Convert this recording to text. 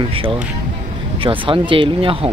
Saud, tsuas txhob nce lub nyob hoom.